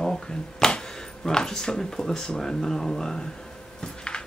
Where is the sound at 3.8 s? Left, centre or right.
Centre.